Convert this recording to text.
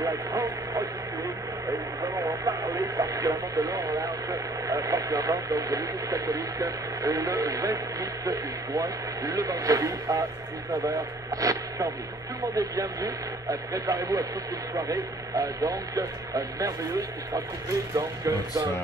La grande prostituée, et nous allons en parler particulièrement de long en large, particulièrement donc de l'Église catholique, le 28 juin, le vendredi à 19h à Chambly. Donc, tout le monde est bienvenu. Préparez-vous à toute une soirée donc merveilleuse qui sera coupée donc d'un